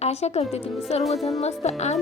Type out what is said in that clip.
आशा करते तुम्ही सर्वजण मस्त आणि